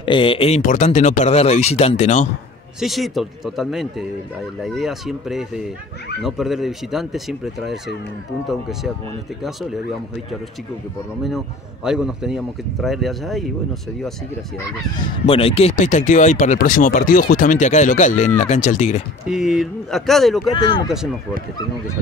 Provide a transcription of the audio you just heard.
Era importante no perder de visitante, ¿no? Sí, totalmente. La idea siempre es de no perder de visitante, siempre traerse un punto, aunque sea como en este caso. Le habíamos dicho a los chicos que por lo menos algo nos teníamos que traer de allá y bueno, se dio así, gracias a Dios. Bueno, ¿y qué expectativa hay para el próximo partido justamente acá de local, en la cancha del Tigre? Y acá de local tenemos que hacernos fuertes, tenemos que